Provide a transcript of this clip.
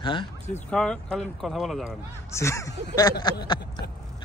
হ্যাঁ, চিপস খাওয়াকালীন কথা বলা যাবে না।